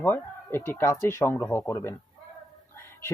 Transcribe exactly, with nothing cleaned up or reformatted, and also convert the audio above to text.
হয়, একটি কাঁচি সংগ্রহ করবেন।